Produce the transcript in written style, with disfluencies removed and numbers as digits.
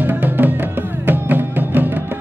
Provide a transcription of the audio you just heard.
(no speech)